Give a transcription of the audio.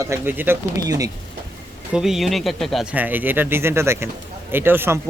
থাকবে, যেটা খুবই ইউনিক, খুবই ইউনিক একটা কাজ। হ্যাঁ, এই যে এটার ডিজাইনটা দেখেন, এটাও সম্পূর্ণ।